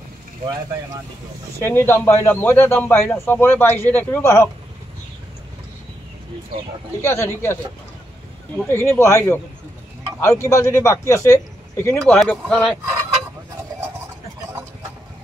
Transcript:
চেনিৰ দাম বাঢ়িলা, ময়দাৰ দাম বাঢ়িলা, চবৰে বাঢ়িছে, এতিয়া বাঢ়ক। ঠিকে আছে, ঠিকে আছে, গোটেইখিনি বঢ়াই দিয়ক। আৰু কিবা যদি বাকী আছে সেইখিনি বঢ়াই দিয়ক, কথা নাই।